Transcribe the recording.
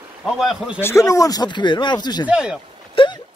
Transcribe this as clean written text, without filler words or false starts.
هو يخرج. شكون هو مسخوط كبير؟ ما عرفتوش أنا.